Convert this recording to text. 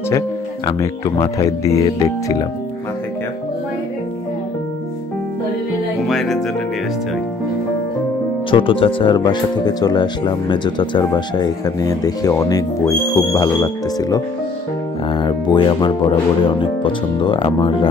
আমি একটু মাথায় দিয়ে দেখছিলাম। মাথায় ক্যাপ উমাইরের জন্য নিয়ে আসছে। ছোট চাচার বাসা থেকে চলে আসলাম মেজো চাচার বাসায়। এখানে দেখি অনেক বই, খুব ভালো লাগতেছিল। আর বই আমার বরাবরই অনেক পছন্দ। আমার।